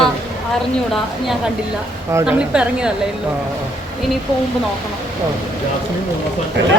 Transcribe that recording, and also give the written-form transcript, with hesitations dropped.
അറിഞ്ഞൂടാ, ഞാൻ കണ്ടില്ല. നമ്മളിപ്പോ ഇറങ്ങിയതല്ലേ ഉള്ളൂ. ഇനി പോകുമ്പോ നോക്കണം.